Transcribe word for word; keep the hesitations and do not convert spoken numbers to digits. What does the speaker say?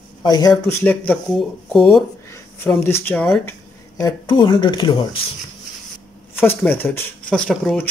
I have to select the core from this chart at two hundred kilohertz. First method, first approach.